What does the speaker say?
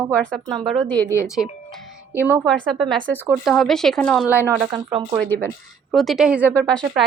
WhatsApp নাম্বারও দিয়ে দিয়েছি। ইমো হোয়াটসঅ্যাপে মেসেজ করতে হবে, সেখানে online order confirm করে দিবেন। প্রতিটা হিজাবের পাশে প্রাইস।